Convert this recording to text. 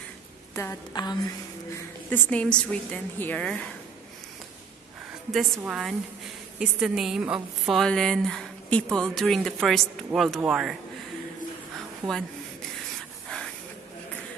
That this name's written here. This one is the name of fallen people during the First World War. One.